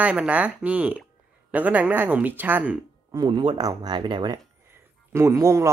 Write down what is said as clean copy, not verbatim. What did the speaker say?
มันนะ นี่ แล้วก็ทางด้านของ mission หมุนวนเอาหายไปไหนวะเนี่ย หมุนวงล้อ